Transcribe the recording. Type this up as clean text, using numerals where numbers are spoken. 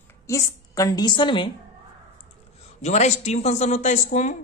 इस कंडीशन में जो हमारा स्ट्रीम फंक्शन होता है इसको हम